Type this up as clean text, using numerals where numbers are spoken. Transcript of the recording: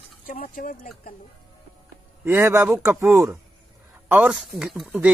चम्मच ब्लैक कर लो। ये है बाबू कपूर और।